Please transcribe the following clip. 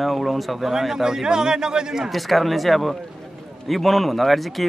उडाउनु सक्दैन यताउति भन्ने। त्यस कारणले चाहिँ अब यो बनाउनुभन्दा अगाडि चाहिँ के।